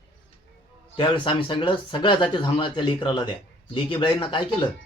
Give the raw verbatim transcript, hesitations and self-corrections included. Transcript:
त्यावेळेस आम्ही सगळं सगळ्या जाती धर्माच्या लेकराला द्या. लेकी बाईंना काय केलं?